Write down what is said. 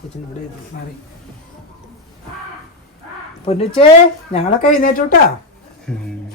ഇവിടെ മാറി. പൊന്നുച്ചേ, ഞങ്ങളൊക്കെ എഴുന്നേറ്റൂട്ടാ.